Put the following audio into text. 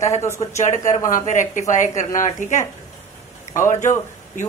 है तो उसको चढ़ कर वहां पे रेक्टिफाई करना, ठीक है। और जो